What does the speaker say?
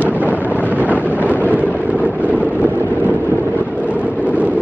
(no speech)